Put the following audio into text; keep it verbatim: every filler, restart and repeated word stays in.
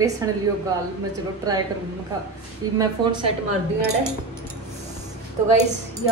बेसन लियो गाल, मैं चलो ट्राई करूँ, मैं कहा मैं फोन सेट मार दूँ यार। तो गाइस।